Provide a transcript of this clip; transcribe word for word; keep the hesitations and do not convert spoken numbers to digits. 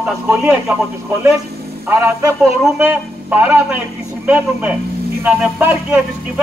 Τα σχολεία και από τις σχολές, άρα δεν μπορούμε παρά να επισημαίνουμε την ανεπάρκεια της κυβέρνησης.